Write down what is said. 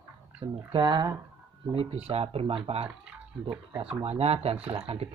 Semoga ini bisa bermanfaat untuk kita semuanya dan silahkan.